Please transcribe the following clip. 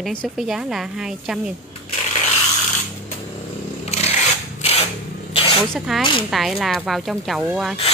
Đang xuất với giá là 200.000. Ngũ sắc Thái hiện tại là vào trong chậu.